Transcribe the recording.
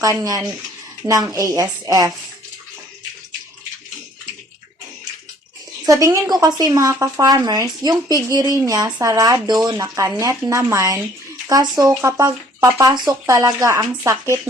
Nga ng ASF. Sa tingin ko kasi, mga ka-farmers, yung piggery niya sarado, nakanet naman. Kaso kapag papasok talaga ang sakit.